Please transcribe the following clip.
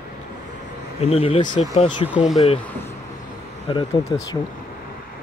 Et ne nous laissez pas succomber à la tentation.